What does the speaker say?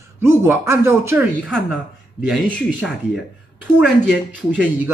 如果按照这儿一看呢，连续下跌，突然间出现一个。